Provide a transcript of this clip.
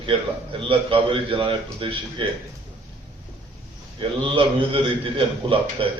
ಕೇರಳ ಎಲ್ಲ ಕಾವೇರಿ ಜಲಾನಯನ ಪ್ರದೇಶಕ್ಕೆ ಎಲ್ಲ ವಿವಿಧ ರೀತಿಯಲ್ಲಿ ಅನುಕೂಲ ಆಗ್ತಾ ಇದೆ.